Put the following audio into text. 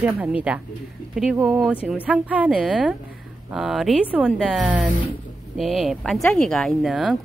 저렴합니다. 그리고 지금 상판은 레이스 원단에 반짝이가 있는.